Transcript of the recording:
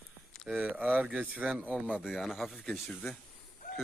Ağır geçiren olmadı yani, hafif geçirdi.